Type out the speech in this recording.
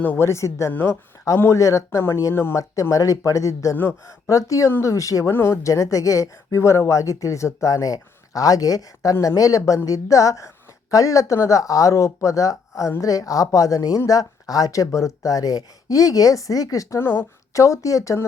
ವರಿಸಿದ್ದನ್ನು, ಅಮೂಲ್ಯ ರತ್ನಮಣಿಯನ್ನು ಮತ್ತೆ ಮರಳಿ ಪಡೆದಿದ್ದನ್ನು, ಪ್ರತಿಯೊಂದು ವಿಷಯವನ್ನು ಜನತೆಗೆ ವಿವರವಾಗಿ ತಿಳಿಸುತ್ತಾನೆ. ಹಾಗೆ ತನ್ನ ಮೇಲೆ ಬಂದಿದ್ದ ಕಳ್ಳತನದ ಆರೋಪದ ಅಂದರೆ ಆಪಾದನೆಯಿಂದ ಆಚೆ ಬರುತ್ತಾರೆ. ಹೀಗೆ ಶ್ರೀಕೃಷ್ಣನು ಚೌತಿಯ ಚಂದ್ರ.